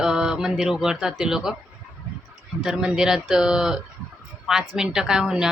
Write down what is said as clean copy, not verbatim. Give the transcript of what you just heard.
मंदिर उघडतात ते लोक. तर मंदिरात 5 मिनटं काय होणार.